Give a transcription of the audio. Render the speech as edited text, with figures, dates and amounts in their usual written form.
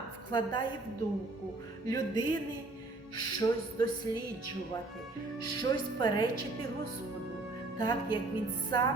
Вкладає в думку людини щось досліджувати, щось перечити Господу, так як він сам.